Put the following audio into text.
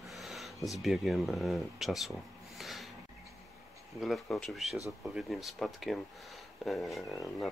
z biegiem czasu. Wylewka oczywiście z odpowiednim spadkiem na